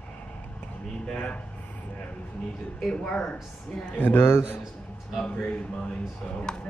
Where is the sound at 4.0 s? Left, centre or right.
Left.